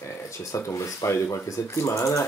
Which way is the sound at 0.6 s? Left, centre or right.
Left.